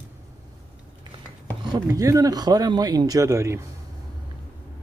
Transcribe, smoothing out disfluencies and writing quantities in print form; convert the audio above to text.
خب یه دونه خار ما اینجا داریم.